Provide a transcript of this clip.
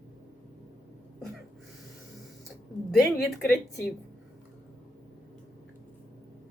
День відкриттів.